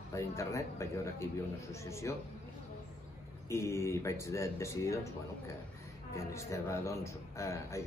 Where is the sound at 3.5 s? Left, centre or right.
Centre.